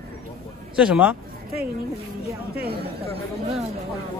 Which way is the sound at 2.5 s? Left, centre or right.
Right.